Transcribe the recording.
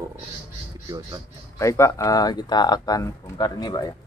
video selanjutnya. Baik Pak, kita akan bongkar ini Pak ya.